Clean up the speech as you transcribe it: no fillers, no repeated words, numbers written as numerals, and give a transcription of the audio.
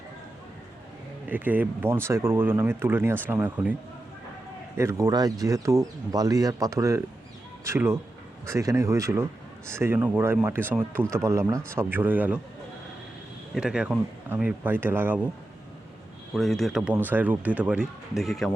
একে বনসাই করবো জন্য আমি তুলে নিয়ে আসলাম এখনই। এর গোড়ায় যেহেতু বালি আর পাথরের ছিল, সেখানেই হয়েছিল, সেই জন্য গোড়ায় মাটির সমেত তুলতে পারলাম না, সব ঝরে গেল। এটাকে এখন আমি বাড়িতে লাগাবো, করে যদি একটা বনসাই রূপ দিতে পারি, দেখি কেমন।